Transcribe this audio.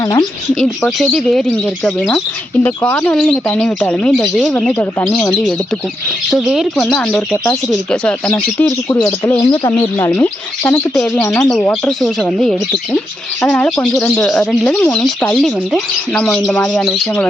ஆனால் இப்போ செடி வேர் இங்கே இருக்குது அப்படின்னா இந்த கார்னரில் நீங்கள் தண்ணி விட்டாலுமே இந்த வேர் வந்து இதோட தண்ணியை வந்து எடுத்துக்கும். ஸோ வேருக்கு வந்து அந்த ஒரு கெப்பாசிட்டி இருக்குது. ஸோ தன்னை சுற்றி இருக்கக்கூடிய இடத்துல எங்கே தண்ணி இருந்தாலுமே தனக்கு தேவையான அந்த வாட்டர் சோர்ஸை வந்து எடுத்துக்கும். அதனால் கொஞ்சம் 2லேருந்து 3 இன்ச் தள்ளி வந்து நம்ம இந்த மாதிரியான விஷயங்கள்.